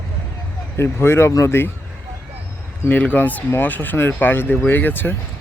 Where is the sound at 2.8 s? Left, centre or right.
Centre.